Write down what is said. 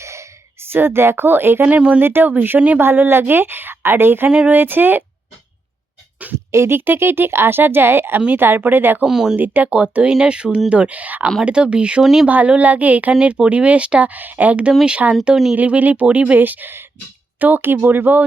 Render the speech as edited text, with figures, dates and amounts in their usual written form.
So দেখো, এখানের মন্দিরটাও ভীষণই ভালো লাগে। আর এখানে রয়েছে, এদিক থেকেই ঠিক আসা যায়। আমি তারপরে দেখো মন্দিরটা কতই না সুন্দর, আমার তো ভীষণই ভালো লাগে এখানের পরিবেশটা, একদমই শান্ত নিরিবিলি পরিবেশ। তো কি বলবো।